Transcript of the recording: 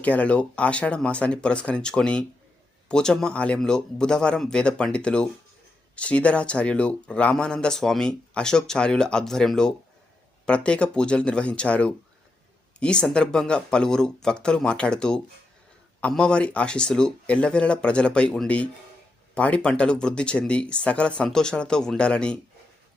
జగిత్యాలలో ఆషాఢ మాసాన్ని పురస్కరించుకొని పోచమ్మ ఆలయంలో బుధవారం వేద పండితులు శ్రీధరాచార్యులు, రామానంద స్వామి, అశోక్ చార్యుల ఆధ్వర్యంలో ప్రత్యేక పూజలు నిర్వహించారు. ఈ సందర్భంగా పలువురు వక్తలు మాట్లాడుతూ అమ్మవారి ఆశీస్సులు ఎల్లవేళలా ప్రజలపై ఉండి పాడి పంటలు వృద్ధి చెంది సకల సంతోషాలతో ఉండాలని.